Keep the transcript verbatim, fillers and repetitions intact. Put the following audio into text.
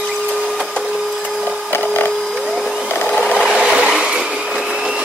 (no speech)